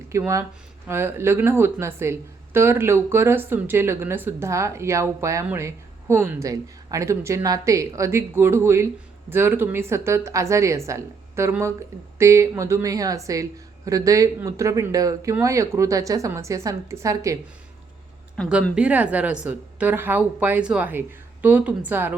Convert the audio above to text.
किंवा लग्न होत नसेल तर लवकरच तुमचे लग्नसुद्धा या उपायामुळे होऊन जाईल आणि तुमचे नाते अधिक गोड होईल. जर तुम्ही सतत आजारी असाल तर मग ते मधुमेह असेल, हृदय, मूत्रपिंड किंवा यकृताच्या समस्या सारखे गंभीर आजार असोत तर हा उपाय जो आहे तो तुमचा आरोग्य.